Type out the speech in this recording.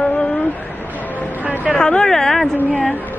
好多人啊，今天。